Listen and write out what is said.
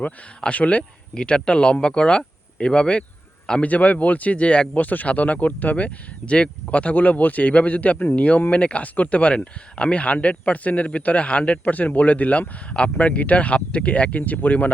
আসলে গিটারটা লম্বা করা এভাবে আমি যেভাবে বলছি যে এক বছর সাধনা করতে হবে, যে কথাগুলো বলছি এইভাবে যদি আপনি নিয়ম মেনে কাজ করতে পারেন, আমি 100%-এর ভিতরে 100% বলে দিলাম, আপনার গিটার হাফ থেকে 1 ইঞ্চি পরিমাণ।